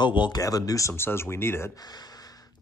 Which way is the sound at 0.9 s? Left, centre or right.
Left.